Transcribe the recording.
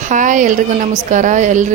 Hi, ಎಲ್ರಿಗೂ ನಮಸ್ಕಾರ. ಎಲ್ರಿಗೂ.